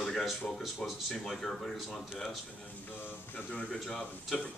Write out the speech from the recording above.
The guys' focus was. It seemed like everybody was on task and doing a good job. And typically,